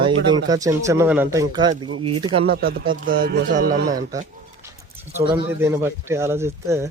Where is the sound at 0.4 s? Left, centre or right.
Centre.